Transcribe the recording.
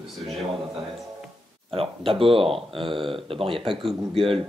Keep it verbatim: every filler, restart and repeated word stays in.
Ce géant d'Internet? Alors d'abord, euh, d'abord, il n'y a pas que Google.